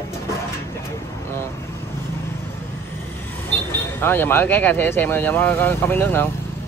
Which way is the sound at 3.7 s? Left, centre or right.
Centre.